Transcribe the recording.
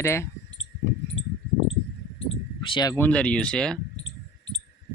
પછી આ ગુંદરિયું છે.